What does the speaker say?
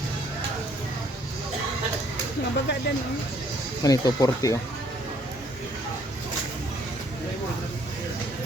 Mga baga dan oh. Kani 240 oh.